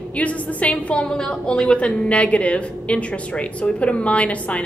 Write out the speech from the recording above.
Uses the same formula, only with a negative interest rate. So we put a minus sign.